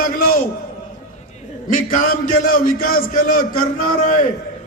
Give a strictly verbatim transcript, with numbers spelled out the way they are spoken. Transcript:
लागलो. मी काम केलं, विकास केलं, करणार आहे.